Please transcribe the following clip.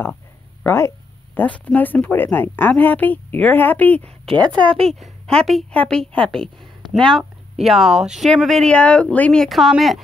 Right? That's the most important thing. I'm happy. You're happy. Jet's happy. Happy, happy, happy. Now, y'all, share my video. Leave me a comment.